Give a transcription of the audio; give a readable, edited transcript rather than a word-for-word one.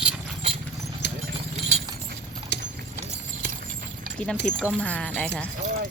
พี่น้ำทิพย์ก็มานะคะ